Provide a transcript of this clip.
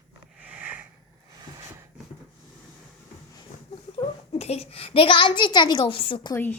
내가 앉을 자리가 없어 거의.